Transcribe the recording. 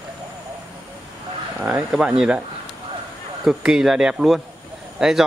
Đấy, các bạn nhìn đấy, cực kỳ là đẹp luôn. Đây, giò.